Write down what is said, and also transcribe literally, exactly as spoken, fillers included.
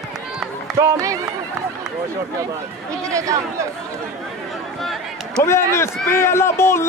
Kom! Kom igen nu, spela bollen!